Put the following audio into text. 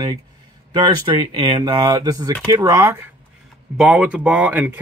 Dire Strait, and this is a Kid Rock, Ball with the Ball, and